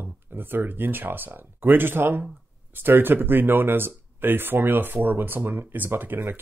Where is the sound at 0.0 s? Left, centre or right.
Right.